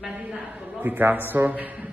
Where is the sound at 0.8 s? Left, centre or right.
Right.